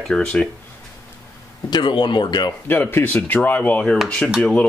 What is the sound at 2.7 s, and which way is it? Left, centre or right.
Speech, left.